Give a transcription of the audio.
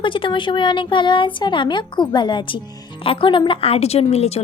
করছি তোমরা সবাই অনেক ভালো আছো আর আমিও খুব ভালো আছি। এখন আমরা 8 জন মিলে চলে।